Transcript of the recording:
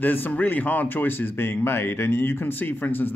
There's some really hard choices being made, and you can see, for instance,